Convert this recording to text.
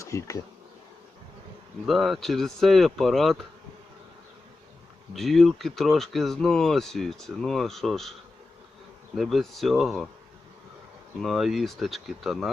Скільки. Да, через цей апарат бджілки трошки зносюються. Ну а що ж, не без цього. Ну а їсточки то.